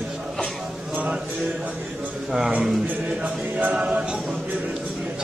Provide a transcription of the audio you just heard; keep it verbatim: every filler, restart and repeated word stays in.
Um,